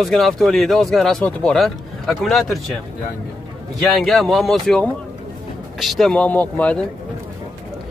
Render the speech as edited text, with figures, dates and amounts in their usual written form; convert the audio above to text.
Ozgina avtolikda ozgina расход i bor, a? Akkumulyatorchi? Yangi. Yangi, muammosi yo'qmi? Qishda muammo qilmaydi.